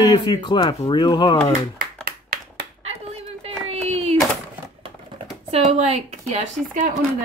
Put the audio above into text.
If you clap real hard. I believe in fairies. So, like, yeah, she's got one of